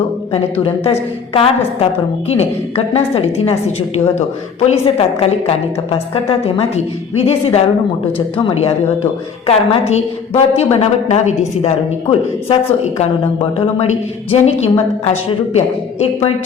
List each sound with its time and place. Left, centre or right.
0.6 s a woman's voice: left